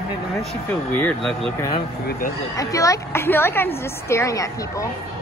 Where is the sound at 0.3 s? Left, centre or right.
Centre.